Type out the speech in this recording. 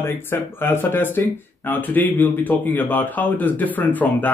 Except alpha testing. Now today we'll be talking about how it is different from that.